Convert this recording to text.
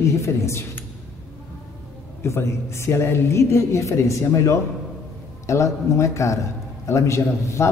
E referência. Eu falei, se ela é líder e referência e é melhor, ela não é cara. Ela me gera valor.